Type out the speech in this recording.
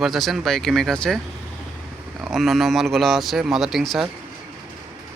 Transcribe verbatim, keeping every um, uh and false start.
পারতেছেন বায়োকেমিক আছে, অন্য অন্য মালগুলো আছে, মাদার টিংচার।